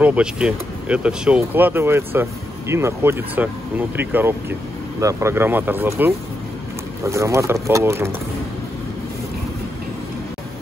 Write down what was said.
Коробочке это все укладывается и находится внутри коробки. Да, программатор забыл. Программатор положим.